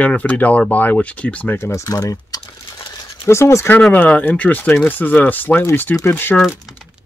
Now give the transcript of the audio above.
$350 buy, which keeps making us money. This one was kind of interesting. This is a Slightly Stoopid shirt.